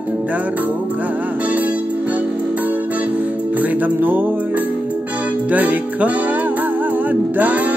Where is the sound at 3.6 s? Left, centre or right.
Right.